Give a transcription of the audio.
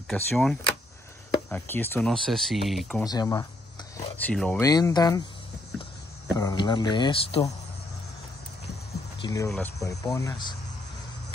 Aquí esto no sé si, ¿cómo se llama? Si lo vendan para arreglarle esto. Aquí leo las preponas.